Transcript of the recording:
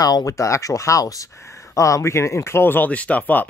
Now with the actual house, we can enclose all this stuff up.